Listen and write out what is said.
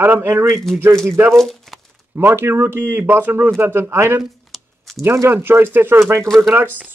Adam Henrique, New Jersey Devil. Marquee Rookie, Boston Bruins, Danton Heinen. Young Gun, Troy Stecher, Vancouver Canucks.